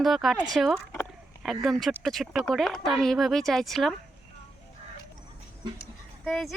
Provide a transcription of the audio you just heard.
কাটছে ও একদম ছোট্ট ছোট্ট করে। তো আমি এইভাবেই চাইছিলাম। তো এই যে।